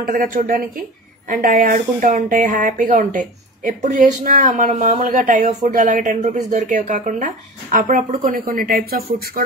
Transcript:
ఉంటుంది కదా చూడడానికి. అండ్ అవి ఆడుకుంటూ ఉంటాయి, హ్యాపీగా ఉంటాయి. ఎప్పుడు చేసినా మనం మామూలుగా టైప్ ఆఫ్ food అలాగే 10 రూపీస్ దొరికేవి కాకుండా అప్పుడప్పుడు కొన్ని కొన్ని types of foods కూడా.